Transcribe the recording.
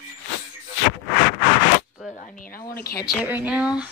But, I mean, I want to catch it right now.